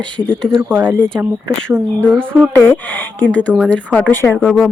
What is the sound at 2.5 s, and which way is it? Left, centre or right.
Speech, left.